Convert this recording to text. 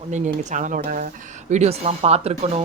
நீங்கள் எங்கள் சேனலோட வீடியோஸ்லாம் பார்த்துருக்கணும்.